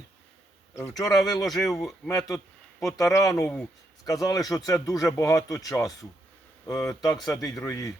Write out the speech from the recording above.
Вчора виложив метод по Таранову, сказали, що це дуже багато часу. Так садить рої.